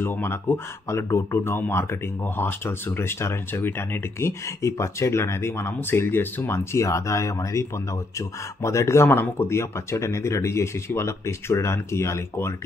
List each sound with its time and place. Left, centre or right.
0.0 s speech: left